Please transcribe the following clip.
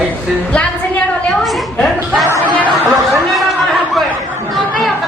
લાલ સનિયાળો લેવો છે? હે? લાલ સનિયાળો. હવે સનેડામાં હે કોઈ. તો કયો?